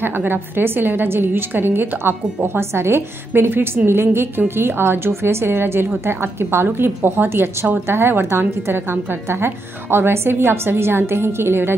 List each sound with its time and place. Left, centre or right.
0.0 s a woman's voice: right